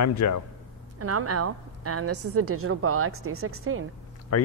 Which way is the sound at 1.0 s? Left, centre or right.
Right.